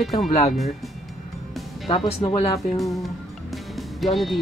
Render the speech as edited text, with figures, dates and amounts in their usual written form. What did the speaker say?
Kang vlogger. Tapos nawala pa yung ano dito.